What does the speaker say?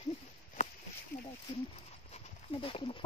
ไม่ได้กิน ไม่ได้กิน